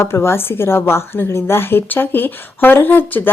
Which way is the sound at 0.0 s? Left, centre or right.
Left.